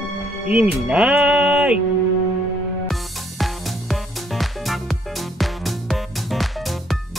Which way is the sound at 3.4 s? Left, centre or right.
Centre.